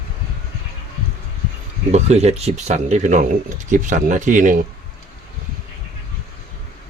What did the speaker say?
บ่คือเฮ็ดคลิปสั้นเด้พี่น้องคลิปสั้นนาทีหนึ่ง